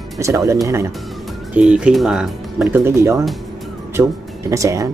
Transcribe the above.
Nó sẽ đội lên như thế này nè. Thì khi mà mình cưng cái gì đó xuống thì nó sẽ.